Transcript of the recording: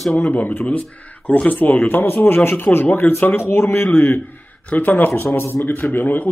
სიამოვნებაა მით უმეტეს გროხეს თუ ავიღებთ. ამასობაში ამ შემთხვევაში გვაქვს ერთი ცალი ყურმილი. ხელთან ახლოს ამასაც მეკითხებიან, რომ.